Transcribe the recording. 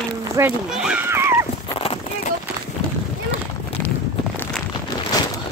Ready. Here you go.